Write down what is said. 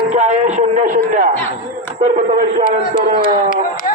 संख्या आहे 0-0. तर प्रथमेश यानंतर.